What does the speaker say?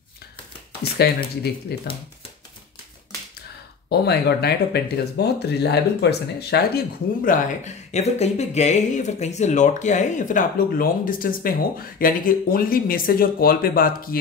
इसका एनर्जी देख लेता हूँ। Oh my god, Knight of Pentacles, बहुत रिलायबल पर्सन है। शायद ये घूम रहा है या फिर कहीं पे गए हैं या फिर कहीं से लौट के आए या फिर आप लोग लॉन्ग डिस्टेंस पे हो, यानी कि ओनली मैसेज और कॉल पे बात किए।